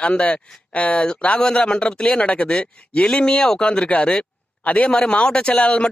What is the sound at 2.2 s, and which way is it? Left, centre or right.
Speech, left.